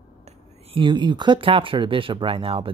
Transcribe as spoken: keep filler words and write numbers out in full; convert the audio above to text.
You, you could capture the bishop right now, but